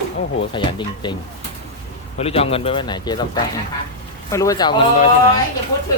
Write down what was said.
โอ้โห ขยันจริงๆ ไม่รู้จะเอาเงินไปไว้ไหนเจ๊ต้องแต๊ะ ไม่รู้ว่าจะเอาเงินไปไว้ที่ไหน โอ้ยอย่าพูดถึง